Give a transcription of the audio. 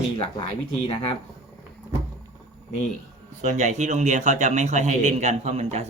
มีหลากหลายวิธีนะครับ นี่ ส่วนใหญ่ที่โรงเรียนเขาจะไม่ค่อยให้เล่นกันเพราะมันจะ